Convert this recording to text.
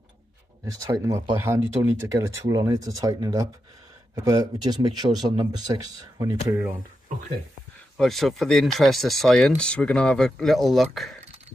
Just tighten them up by hand. You don't need to get a tool on it to tighten it up, but we just make sure it's on number 6 when you put it on. Okay. Right, so for the interest of science, we're going to have a little look.